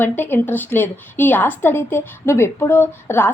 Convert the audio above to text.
అంటే ఇంట్రెస్ట్ లేదు. ఈ ఆస్తి అడిగితే నువ్వెప్పుడో.